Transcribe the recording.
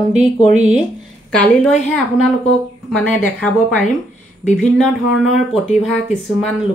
বন্দী কৰি কালিলৈহে আপোনালোকক মানে দেখাব পাৰিম। বিভিন্ন ধৰণৰ প্ৰতিভা কিছুমান।